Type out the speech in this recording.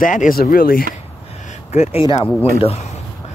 That is a really good 8-hour window.